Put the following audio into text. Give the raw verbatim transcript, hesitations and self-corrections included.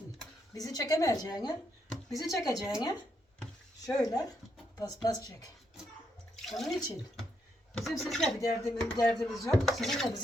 Bizi çekemeyeceğine, bizi çekeceğine şöyle paspas çek. Onun için bizim sizle bir derdimiz, derdimiz yok. Sizin de bizim.